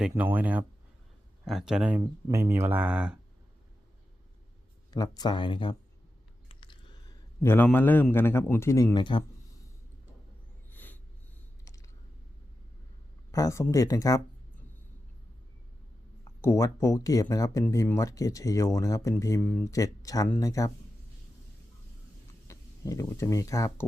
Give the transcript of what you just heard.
ด็กน้อยนะครับ อาจจะได้ไม่มีเวลา รับสายนะครับ เดี๋ยวเรามาเริ่มกันนะครับ องค์ที่หนึ่งนะครับ พระสมเด็จนะครับ กู่วัดโพเกตนะครับ เป็นพิมพ์วัดเกศชโยนะครับ เป็นพิมพ์7ชั้นนะครับ นี่ดูจะมีคราบกู